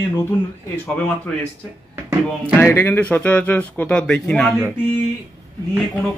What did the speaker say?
নতুন এই সবে মাত্র এসছে এবং হ্যাঁ, এটা কিন্তু সচরাচর কোথাও দেখি না আমরা। কোয়ালিটি নিয়ে কোনো।